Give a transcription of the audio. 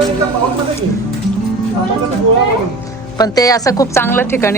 पण ते असं खूप चांगल्या ठिकाणी.